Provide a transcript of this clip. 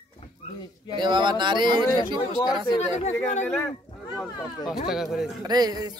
রে বাবা না রে, এমনি পরিষ্কার আছে দেখ। 5 টাকা করে। আরে।